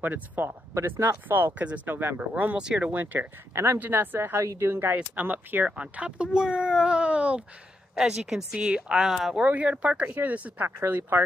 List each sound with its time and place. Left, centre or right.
0.0 s speech: right
0.7 s speech: right
3.5 s speech: right
4.9 s speech: right
5.7 s speech: centre
9.4 s speech: centre